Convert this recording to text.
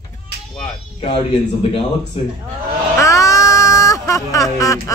What? Guardians of the Galaxy. Ah!